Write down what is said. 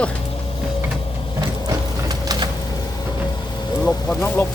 หลบก่อนน้องหลบ